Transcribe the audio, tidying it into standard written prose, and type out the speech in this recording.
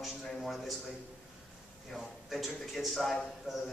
Anymore. Basically, you know, they took the kids' side rather than.